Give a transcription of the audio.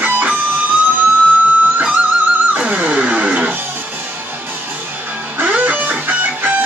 (no speech)